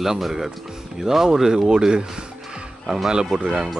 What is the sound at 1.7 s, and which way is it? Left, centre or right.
Speech, right.